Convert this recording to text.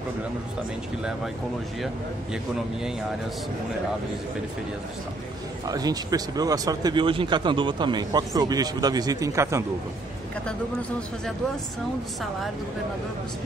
Programa justamente que leva a ecologia e economia em áreas vulneráveis e periferias do estado. A gente percebeu, a senhora esteve hoje em Catanduva também. Qual que foi o objetivo da visita em Catanduva? Em Catanduva nós vamos fazer a doação do salário do governador para o